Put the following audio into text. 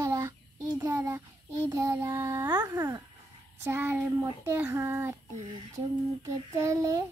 इधर आ, इधर आ, हाँ। चार मोटे हाथी झूम के चले।